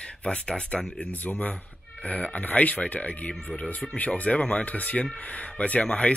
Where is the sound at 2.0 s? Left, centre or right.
Left.